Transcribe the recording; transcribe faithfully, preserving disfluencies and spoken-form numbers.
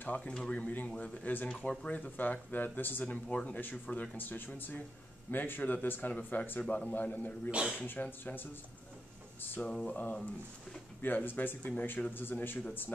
Talking to whoever you're meeting with is incorporate the fact that this is an important issue for their constituency. Make sure that this kind of affects their bottom line and their re-election chance, chances. So, um, yeah, just basically make sure that this is an issue that's